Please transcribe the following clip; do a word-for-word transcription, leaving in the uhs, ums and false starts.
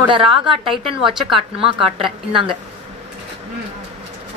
என்னோட ராகா டைட்டன் வாட்சை காட்டணுமா? காட்டுறேன், இந்தாங்க.